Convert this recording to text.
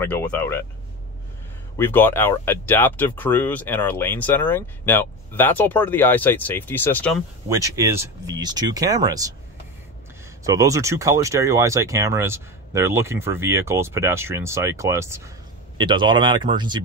To go without it. We've got our adaptive cruise and our lane centering. Now, that's all part of the EyeSight safety system, which is these two cameras. So those are two color stereo EyeSight cameras. They're looking for vehicles, pedestrians, cyclists. It does automatic emergency